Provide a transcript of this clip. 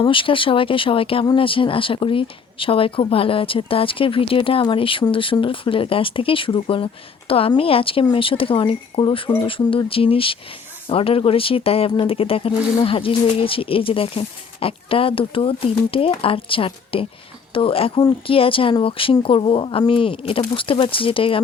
নমস্কার সবাইকে, সবাই কেমন আছেন? আশা করি সবাই খুব ভালো আছে। তো আজকের ভিডিওটা আমার এই সুন্দর সুন্দর ফুলের গাছ থেকেই শুরু করলাম। তো আমি আজকে মেশো থেকে অনেকগুলো সুন্দর সুন্দর জিনিস অর্ডার করেছি, তাই আপনাদেরকে দেখানোর জন্য হাজির হয়ে গেছি। এই যে দেখেন, একটা, দুটো, তিনটে আর চারটে। তো এখন কি আছে আনবক্সিং করব। আমি এটা বুঝতে পারছি যেটা।